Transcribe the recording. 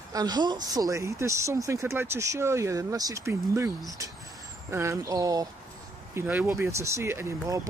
And hopefully there's something I'd like to show you, unless it's been moved, or you know, you won't be able to see it anymore.